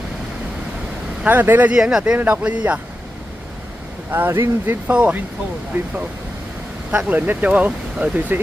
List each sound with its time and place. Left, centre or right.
1.2 s speech: right
1.7 s speech: centre
2.1 s speech: right
4.1 s speech: right
4.9 s speech: centre
6.9 s speech: centre